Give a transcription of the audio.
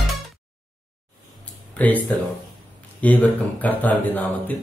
Praise the Lord. ഏവർക്കും കർത്താവിന്റെ നാമത്തിൽ